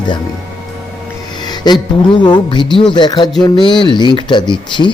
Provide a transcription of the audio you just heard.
দামি। এই পুরো ভিডিও দেখার জন্যে লিঙ্কটা দিচ্ছি।